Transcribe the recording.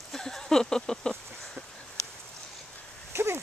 Come here.